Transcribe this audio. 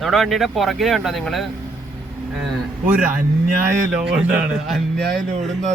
നമ്മുടെ വണ്ടിയുടെ പുറകിൽ കണ്ടോ നിങ്ങള്? ഒരു അന്യായ ലോഡാണ്. അന്യായ ലോഡ് എന്ന്.